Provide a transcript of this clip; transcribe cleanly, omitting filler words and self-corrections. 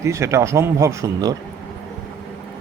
সেটা অসম্ভব সুন্দর।